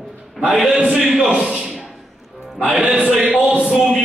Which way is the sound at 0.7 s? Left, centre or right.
Right.